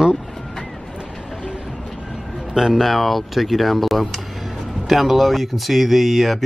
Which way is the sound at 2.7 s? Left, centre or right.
Centre.